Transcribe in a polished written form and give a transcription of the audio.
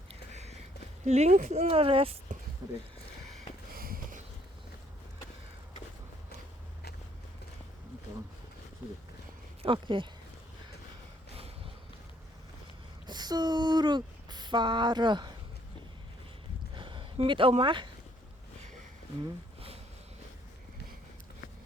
Links oder rechts? Rechts. Und dann zurück. Okay. Zurückfahren. Mit Oma? Mhm.